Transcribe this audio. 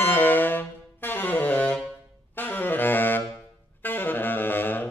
(no speech)